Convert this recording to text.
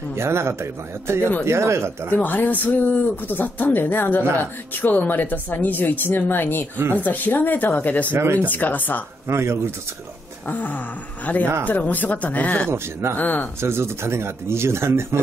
やらなかったけどな。やればよかったな。でもあれはそういうことだったんだよね。だから、キコが生まれたさ、21年前に、あなたひらめいたわけですよ、うんちからさ。うん、ヨーグルト作ろうって。ああ、あれやったら面白かったね。面白いかもしれんな。それずっと種があって20何年も。